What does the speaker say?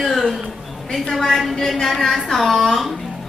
1เบญจวรรณเดือนดารา2